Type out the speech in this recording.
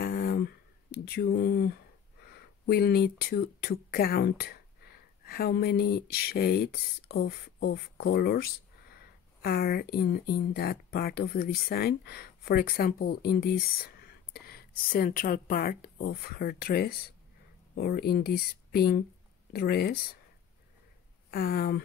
You will need to count how many shades of colors are in that part of the design. For example, in this central part of her dress, or in this pink dress,